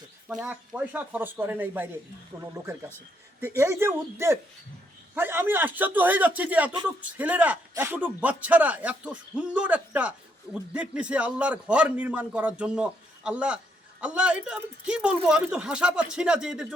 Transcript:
মানে এক পয়সা খরচ করে নাই বাইরে কোনো লোকের কাছে। তো এই যে উদ্যোগ, ভাই আমি আশ্চর্য হয়ে যাচ্ছি যে এতটুক ছেলেরা, এতটুক বাচ্চারা এত সুন্দর একটা উদ্যোগ নিছে আল্লাহর ঘর নির্মাণ করার জন্য। আল্লাহ আল্লাহ, এটা আমি কি বলবো, আমি তো ভাষা পাচ্ছি না যে এদের।